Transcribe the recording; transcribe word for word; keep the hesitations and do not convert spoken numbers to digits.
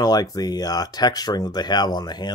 I like the uh, texturing that they have on the hand.